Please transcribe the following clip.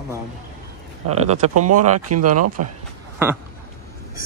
Nada. Cara, dá até pra morar aqui ainda não, pai.